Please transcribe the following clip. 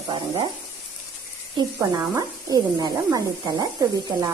பாருங்க. இப்போ நாம் இது மேலே மல்லித்தழை துவிக்கலாம்.